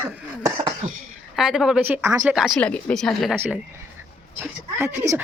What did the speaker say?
হ্যাঁ তো বাবা, বেশি হাসলে কাশি লাগে, বেশি হাসলে কাশি লাগে। হ্যাঁ, এসো।